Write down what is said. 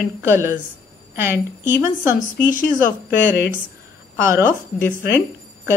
Colors, and even some species of parrots are of different